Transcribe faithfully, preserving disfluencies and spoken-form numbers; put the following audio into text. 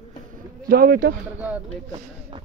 जाओ बेटा।